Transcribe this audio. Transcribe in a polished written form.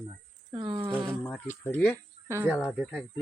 একদম মাটি ফেরিয়ে জ্বালাতে থাকবে।